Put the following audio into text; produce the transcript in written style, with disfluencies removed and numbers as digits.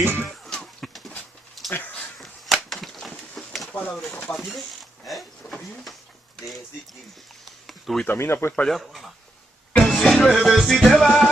¿Cuál abre, papá? Dime. ¿Eh? De Tu vitamina, pues, para allá. Si llueve, si te vas.